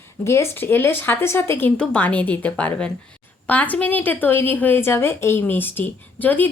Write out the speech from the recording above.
Guest এলে সাথে সাথে কিন্তু বানিয়ে দিতে পারবেন। 5 মিনিটে তৈরি হয়ে যাবে এই মিষ্টি। যদি